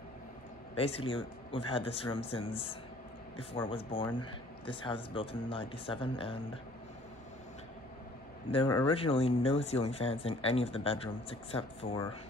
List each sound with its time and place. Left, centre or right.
0.7 s speech: centre
8.5 s speech: centre